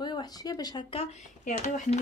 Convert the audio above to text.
واحد شوية باش هكا يعطي واحد.